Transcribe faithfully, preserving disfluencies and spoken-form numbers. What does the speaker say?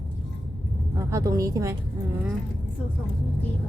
เอาเข้าตรงนี้ใช่ไหมอืม สู้ส่งพี่จีก่อน.